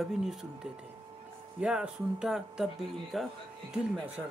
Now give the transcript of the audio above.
कभी नहीं सुनते थे, या सुनता तब भी इनका दिल में असर।